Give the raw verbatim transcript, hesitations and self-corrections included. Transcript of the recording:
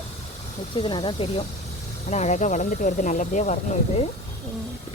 வச்சதுனா தான் தெரியும். ஆனால் அழகாக வளர்ந்துட்டு வருது. நல்லபடியாக வரணும் இது.